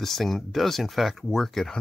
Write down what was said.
This thing does in fact work at